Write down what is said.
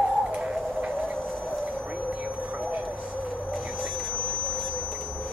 Three new approaches using haptic.